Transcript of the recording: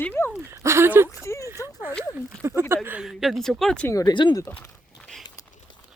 역시 정서윤. 여기다 여기다 여기. 야, 니 젓가락 치는 거 레전드다.